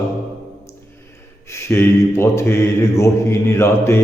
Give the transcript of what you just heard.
সেই পথের গহীন রাতে।